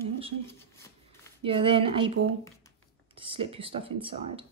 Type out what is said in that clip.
Actually, you're then able to slip your stuff inside.